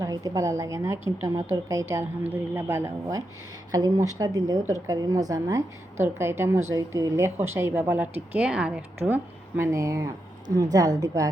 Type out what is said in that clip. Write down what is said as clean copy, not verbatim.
খাইতে ভালো লাগে না, কিন্তু আমার তরকারিটা আলহামদুলিল্লাহ ভালো হয়। খালি মশলা দিলেও তরকারির মজা নাই। তরকারিটা মজা হইতে হইলে কষাইবা বালা টিকে আর একটু মানে জাল দিবা।